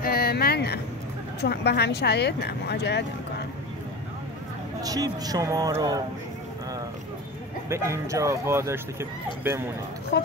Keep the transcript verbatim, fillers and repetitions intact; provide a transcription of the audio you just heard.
من نه، تو با همین شرایط نه، مهاجرت نمی‌کنم. چی شما رو به اینجا واداشته که بمونید؟ خب.